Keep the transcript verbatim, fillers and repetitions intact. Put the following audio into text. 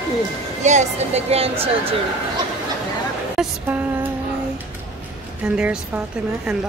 Yes, and the grandchildren. Best Buy. And there's Fatima and the